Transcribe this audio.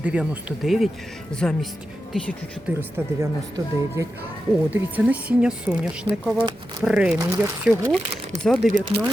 99 замість 1499. О, дивіться, насіння соняшникова премія всього за 19.